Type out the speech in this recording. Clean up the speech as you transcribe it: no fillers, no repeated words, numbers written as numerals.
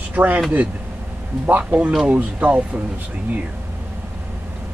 Stranded bottlenose dolphins a year.